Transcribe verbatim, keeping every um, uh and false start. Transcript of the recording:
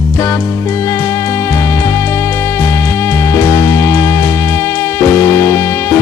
กับเพลง